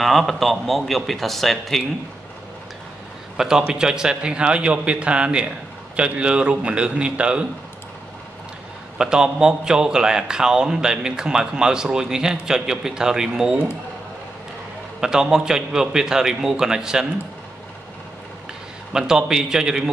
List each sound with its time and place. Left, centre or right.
0.0 s a man's voice: centre
3.3 s a man's voice: centre
8.9 s a man's voice: centre
15.0 s a man's voice: centre
18.9 s a man's voice: centre